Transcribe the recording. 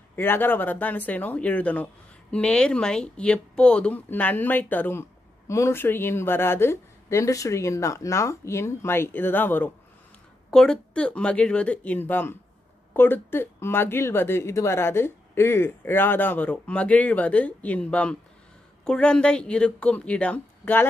ழகர வரதான் என்ன செய்யணும்? எழுதணும். நேர்மை எப்போதும் நன்மை தரும். 3 சுழியின் வராது, 2 சுழியின் தான். நா இன் my இதுதான் வரும். கொடுத்து மகிழ்வது இன்பம். கொடுத்து மகிழ்வது இது வராது, இழ் ழாதான் வரும். மகிழ்வது இன்பம். குழந்தை இருக்கும் இடம்.